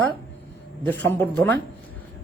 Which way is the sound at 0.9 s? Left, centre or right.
Centre.